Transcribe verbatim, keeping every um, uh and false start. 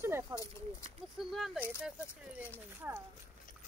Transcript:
Şöyle yaparım buraya. Mısırlığın da yeter, fasulye yemeği. Ha.